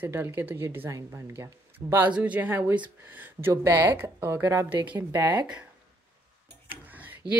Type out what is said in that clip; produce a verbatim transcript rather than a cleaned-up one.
डल के तो ये डिज़ाइन बन गया। बाजू जो है वो इस जो बैक, अगर आप देखें बैक, ये।